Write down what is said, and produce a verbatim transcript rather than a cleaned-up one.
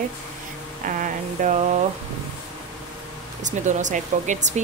And uh, इसमें दोनों side pockets भी।